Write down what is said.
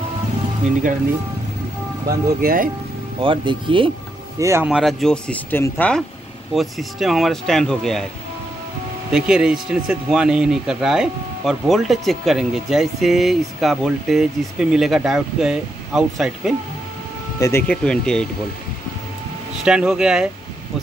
Indicator नहीं बंद हो गया है। और देखिए ये हमारा जो सिस्टम था वो सिस्टम हमारा स्टैंड हो गया है। देखिए रेजिस्टेंस से धुआं नहीं निकल रहा है। और वोल्टेज चेक करेंगे, जैसे इसका वोल्टेज इस पे मिलेगा डायोड के आउटसाइड पे, तो देखिए 28 वोल्ट स्टैंड हो गया है।